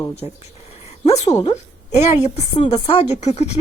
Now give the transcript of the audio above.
Olacakmış. Nasıl olur? Eğer yapısında sadece kök üçlü